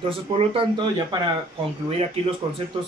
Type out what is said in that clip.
Entonces, por lo tanto, ya para concluir aquí los conceptos.